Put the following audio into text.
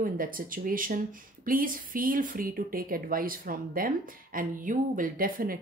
In that situation, please feel free to take advice from them and you will definitely.